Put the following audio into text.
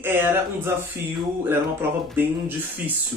Era um desafio, era uma prova bem difícil.